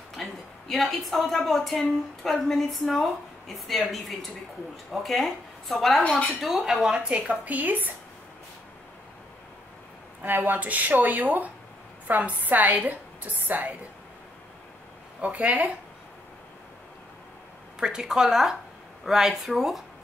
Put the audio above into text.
And you know, it's out about 10-12 minutes now. It's there leaving to be cooled, okay? So what I want to do, I want to take a piece and I want to show you from side to side, okay? Pretty color right through.